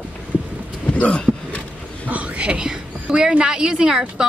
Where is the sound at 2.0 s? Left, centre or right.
Right.